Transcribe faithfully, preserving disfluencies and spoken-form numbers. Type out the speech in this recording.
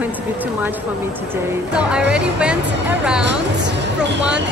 Going to be too much for me today. So I already went around from one